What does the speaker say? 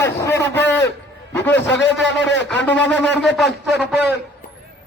500 रुपये. इकडे सगळे देणार आहे. खंडूदादा दोडके 500 रुपये.